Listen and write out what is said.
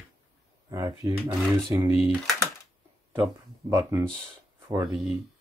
I'm using the top buttons for the